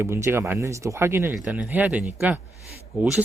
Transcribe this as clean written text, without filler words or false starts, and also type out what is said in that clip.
문제가 맞는지도 확인을 일단은 해야 되니까 오실.